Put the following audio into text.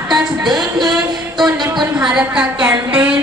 Touch देंगे तो निपुण भारत का कैंपेन।